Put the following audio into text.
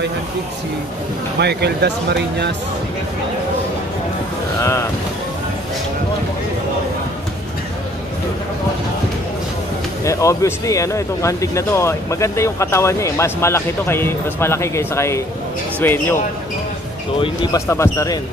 Handig si Michael Dasmariñas. Ah. Eh, obviously, ano, itong handig na to, maganda yung katawan niya eh. Mas malaki kaysa kay Sueño. So, hindi basta-basta rin.